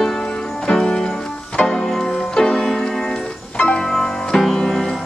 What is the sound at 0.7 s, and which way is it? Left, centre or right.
Music, centre.